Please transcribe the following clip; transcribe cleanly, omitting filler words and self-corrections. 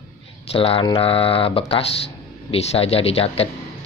Celana bekas bisa jadi jaket.